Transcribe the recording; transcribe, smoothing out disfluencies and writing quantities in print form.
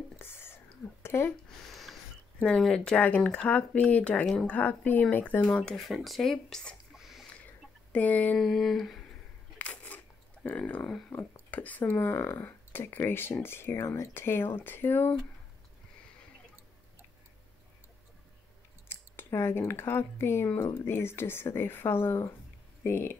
Okay. And then I'm going to drag and copy, drag and copy, make them all different shapes. Then, I don't know, I'll put some decorations here on the tail too. Drag and copy, move these just so they follow the